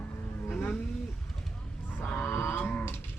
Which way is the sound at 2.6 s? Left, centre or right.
Left.